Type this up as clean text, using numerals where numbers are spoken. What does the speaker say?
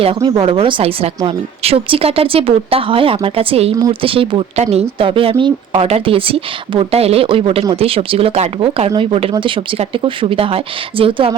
এরকমই বড় বড় সাইজ রাখবো আমি। সবজি কাটার যে বোর্ডটা হয়, আমার কাছে এই মুহূর্তে সেই বোর্ডটা নেই, তবে আমি অর্ডার দিয়েছি। বোর্ডটা এলে ওই বোর্ডের মধ্যেই সবজিগুলো কাটবো, কারণ ওই বোর্ডের মধ্যে সবজি কাটতে খুব সুবিধা হয়। যেহেতু আমার